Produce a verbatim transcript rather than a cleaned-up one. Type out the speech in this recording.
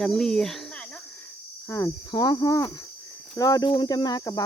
จะมี อ่านฮ้อฮ้อ รอดูมันจะมากับ